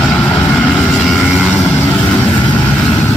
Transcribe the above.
(no speech)